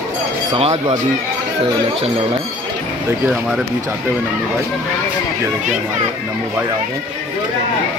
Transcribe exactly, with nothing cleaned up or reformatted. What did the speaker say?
समाजवादी से इलेक्शन लड़ रहे हैं। देखिए हमारे बीच आते हुए नम्मू भाई, ये देखिए हमारे नम्मू भाई आ गए।